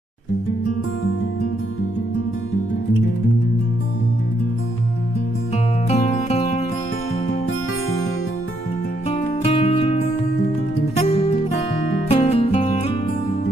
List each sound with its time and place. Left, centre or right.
5.9 s music: left
9.1 s music: left